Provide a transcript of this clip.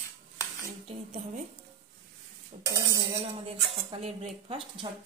উল্টে নিতে হবে। হয়ে গেল আমাদের সকালের ব্রেকফাস্ট। ঝট।